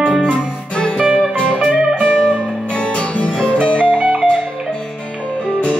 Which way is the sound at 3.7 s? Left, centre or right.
Right.